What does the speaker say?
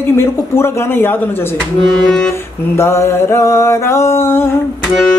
कि मेरे को पूरा गाना याद होना चाहिए। दा रा रा।